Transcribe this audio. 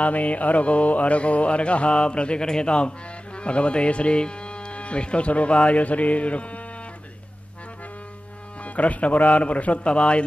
अर्घो अर्घो अर्घः प्रतिगृहीतां भगवते श्री विष्णुस्वरूपाय श्री कृष्णपुराण पुरुषोत्तमाय।